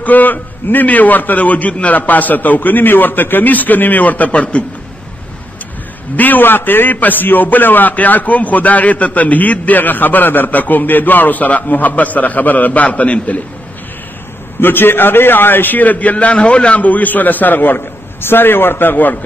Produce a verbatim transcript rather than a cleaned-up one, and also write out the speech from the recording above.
که نیمې ورته د وجود نه راپاسه تو که، نیمې ورته کمیس که، نیمې ورته پرتوک. دی واقعي پس یو بله واقعه کوم، خو دا هغې ته تمهید دی، هغه خبره درته کوم، دی دواړو سره محبت سره خبره ده، بار ته نیم تللی. نو چې هغې عایشې رضی الله عنها ولامبو ویسوله، سر غوړ کړ، سر یې ورته غوړ کړ.